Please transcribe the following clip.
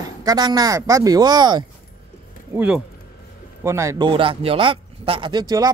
Cá đăng này, bát biểu ơi. Ui rồi, con này đồ đạc nhiều lắm, tạ tiếc chưa lắp.